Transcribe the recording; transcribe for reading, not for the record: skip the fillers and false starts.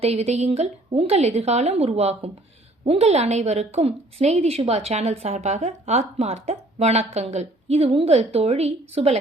விதையுங்கள், உங்கள் எதிர்காலம் உருவாகும். உங்கள் அனைவருக்கும் சிநேகிதி சுபா சேனல் சார்பாக ஆத்மார்த்த வணக்கங்கள். இது உங்கள் தோழி.